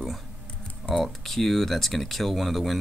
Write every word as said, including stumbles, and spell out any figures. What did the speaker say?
Alt Q, that's going to kill one of the windows.